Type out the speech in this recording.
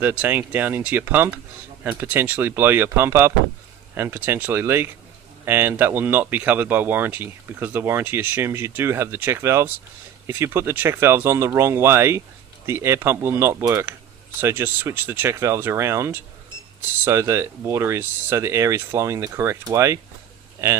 The tank down into your pump and potentially blow your pump up and potentially leak, and that will not be covered by warranty because the warranty assumes you do have the check valves. If you put the check valves on the wrong way, the air pump will not work. So just switch the check valves around so the air is flowing the correct way.